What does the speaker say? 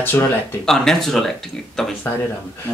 Natural acting. Natural acting एकदमै। साह्रै राम्रो।